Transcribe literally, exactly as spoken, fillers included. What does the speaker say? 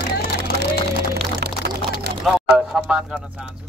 ल सम्मान गर्न चाहन्छु।